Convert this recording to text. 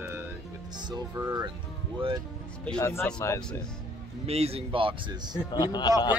the silver and the wood. That's Especially nice amazing. boxes. Amazing boxes. We even got one.